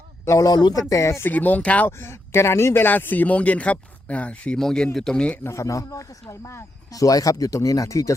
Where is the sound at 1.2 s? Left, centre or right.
Left.